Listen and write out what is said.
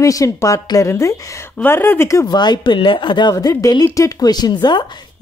பார்ட்ல இருந்து வர்றதுக்கு வாய்ப்பு இல்லை. அதாவது டெலிட்டட் கொஷின்ஸாக.